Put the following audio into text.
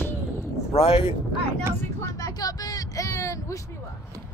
Right? All right, now I'm going to climb back up it and wish me luck.